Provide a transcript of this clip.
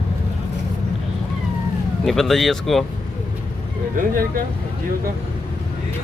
ഇനിയിപ്പോൾ എന്താ ചെയ്യാ സ്കോ? വരുമെന്ന് വിചാരിക്കാം. നോക്കാം.